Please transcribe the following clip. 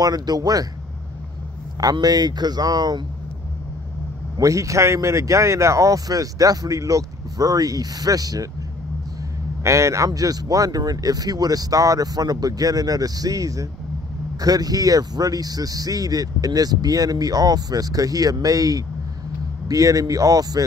Wanted to win. I mean, because when he came in the game, that offense definitely looked very efficient. And I'm just wondering if he would have started from the beginning of the season, could he have really succeeded in this Bieniemy offense? Could he have made Bieniemy offense